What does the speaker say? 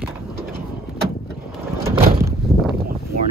Worn.